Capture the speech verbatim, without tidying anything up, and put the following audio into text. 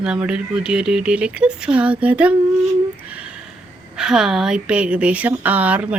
നമ്മുടെ ഒരു പുതിയൊരു വീഡിയോയിലേക്ക് സ്വാഗതം. ഹാ, ഇപ്പം ഏകദേശം ആറ്.